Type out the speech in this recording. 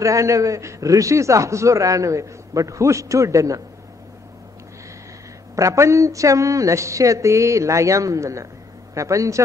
Ran away. Rishis also ran away. But who stood? Prapancham nashyati layam. Prapancham.